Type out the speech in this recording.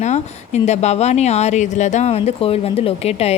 இந்த பவானி ஆறு இதில் தான் வந்து கோவில் வந்து லொக்கேட் ஆயிருக்கு.